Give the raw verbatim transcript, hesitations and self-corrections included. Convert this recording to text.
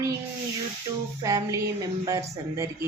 Morning YouTube family members అందరికీ.